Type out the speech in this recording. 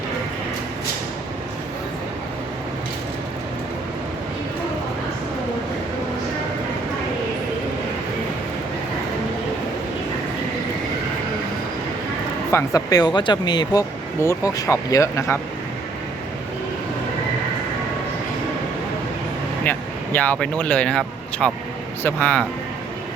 ฝั่งสเปลก็จะมีพวกบูธพวก shop เยอะนะครับ เนี่ยยาวไปนู่นเลยนะครับ shop เสื้อผ้า